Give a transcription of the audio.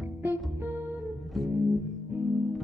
(no speech)